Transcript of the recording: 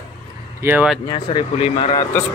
Dia wattnya 1500.